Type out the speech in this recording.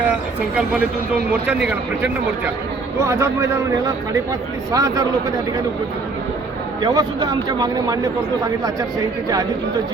संकल्पनेतून जो मोर्चा निघाला, प्रचंड मोर्चा, तो आझाद मैदानावर नेला. 5,500 ते 6,000 लोक त्या ठिकाणी उपस्थित होते. तेव्हा सुद्धा आमच्या मागण्या मान्य करतो सांगितलं. आचारसंहितेच्या आधी तुमचं.